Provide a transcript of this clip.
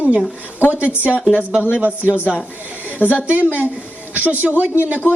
Котиться незбаглива сльоза. За тими, що сьогодні не кожен.